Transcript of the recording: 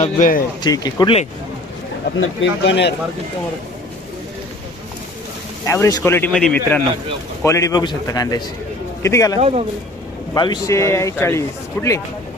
ठीक आहे, कुठले? अपने पिंपनेर. ॲव्हरेज क्वालिटीमध्ये मित्रांनो, क्वालिटी बघू शकता कांद्याची. किती गेला? 2240. कुठले?